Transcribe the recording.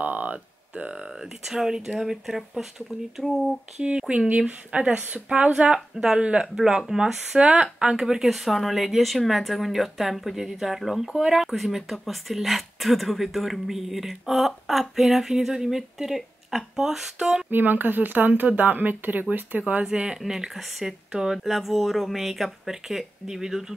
Lì c'è la valigia da mettere a posto con i trucchi. Quindi adesso pausa dal Vlogmas, anche perché sono le 10:30, quindi ho tempo di editarlo ancora. Così metto a posto il letto dove dormire. Ho appena finito di mettere a posto, mi manca soltanto da mettere queste cose nel cassetto lavoro make up, perché divido tutto.